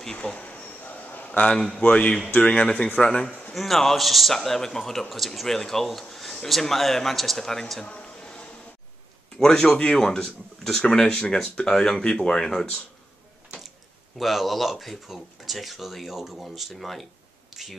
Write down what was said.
People. And were you doing anything threatening? No, I was just sat there with my hood up because it was really cold. It was in Manchester, Paddington. What is your view on discrimination against young people wearing hoods? Well, a lot of people, particularly older ones, they might view